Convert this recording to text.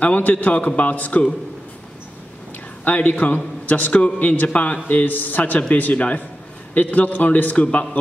I want to talk about school. I reckon the school in Japan is such a busy life. It's not only school but